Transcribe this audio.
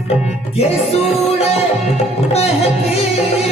केसूड़े महकी।